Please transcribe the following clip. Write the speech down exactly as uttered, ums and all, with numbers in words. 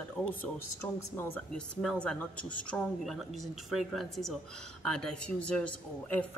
Also strong smells, your smells are not too strong, you are not using fragrances or uh, diffusers or air.